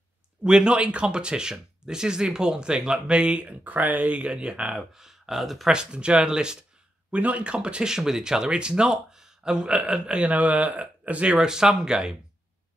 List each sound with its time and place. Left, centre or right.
0.4 s speech: right
3.6 s speech: right; by 5.7 s centre
5.7 s speech: right
7.1 s speech: right
10.2 s speech: right
11.3 s speech: centre